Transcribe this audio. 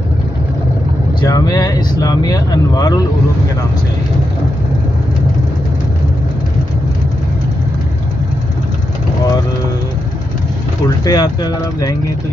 जामिया इस्लामिया अनवारुल उलूम के नाम से है ये। और उल्टे हाथ पे अगर आप जाएंगे तो।